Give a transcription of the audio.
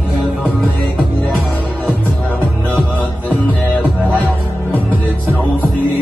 Ever make it out of that town where nothing ever happened? It's no secret.